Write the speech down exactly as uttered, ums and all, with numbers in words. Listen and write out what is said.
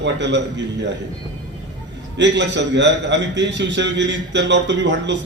वाट्याला गेलेली आहे. एक लक्षात घ्या, आणि ते शिवसेना गेली, त्यांना वाटतं मी भांडलोच.